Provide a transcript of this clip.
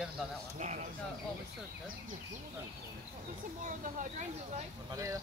Haven't done that one. No, oh, we sort of did. Put some more of the hydrangeas, eh? Yeah.